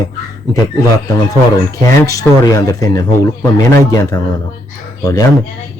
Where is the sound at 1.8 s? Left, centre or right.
Centre.